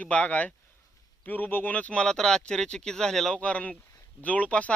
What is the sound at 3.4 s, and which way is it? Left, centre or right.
Speech, centre.